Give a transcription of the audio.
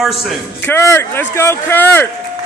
Larson. Kurt, let's go, Kurt!